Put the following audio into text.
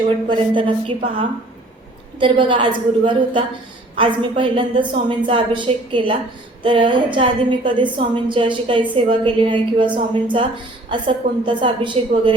शेवटपर्यंत नक्की पहा. तर बघा, आज गुरुवार होता. आज मी पहिल्यांदाच स्वामींचा अभिषेक केला. तर ह्याच्या आधी मी कधीच स्वामींची अशी काही सेवा केली नाही किंवा स्वामींचा असा कोणताच अभिषेक वगैरे.